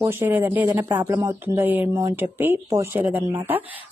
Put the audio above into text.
చేయలేదండి, ఏదైనా ప్రాబ్లం అవుతుందో ఏమో అని చెప్పి పోస్ట్ చేయలేదన్నమాట.